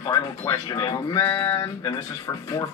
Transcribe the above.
Final question in. Oh, man. And this is for 4.